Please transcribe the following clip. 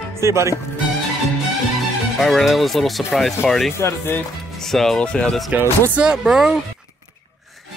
See you, buddy. All right, we're at Ella's little surprise party. Got it, dude. So we'll see how this goes. What's up, bro?